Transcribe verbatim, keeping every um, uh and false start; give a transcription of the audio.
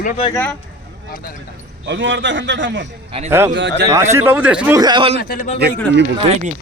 बोलत आहे का? अजून अर्धा घंटा थांबन. हा, आशिष बाबू देशमुख आहे मला. मी बोलतो.